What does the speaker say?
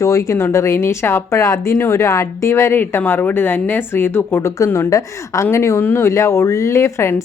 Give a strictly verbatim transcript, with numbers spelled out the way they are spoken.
ചോദിക്കുന്നുണ്ട് റെനീഷ. അപ്പോഴതിനൊരു അടിവരയിട്ട മറുപടി തന്നെ ശ്രീതു കൊടുക്കുന്നുണ്ട്. അങ്ങനെയൊന്നുമില്ല, ഒള്ളി ഫ്രണ്ട്സ്.